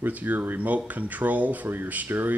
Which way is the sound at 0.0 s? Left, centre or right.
Right.